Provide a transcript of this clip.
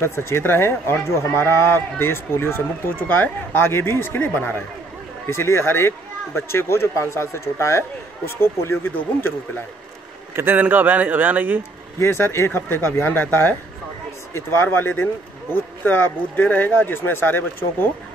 सचेत रहें और जो हमारा देश पोलियो से मुक्त हो चुका है आगे भी इसके लिए बना रहे। इसीलिए हर एक बच्चे को जो 5 साल से छोटा है उसको पोलियो की 2 बूंद जरूर पिलाएं। कितने दिन का अभियान है ये? ये सर एक हफ्ते का अभियान रहता है। इतवार वाले दिन बूथ डे रहेगा जिसमें सारे बच्चों को।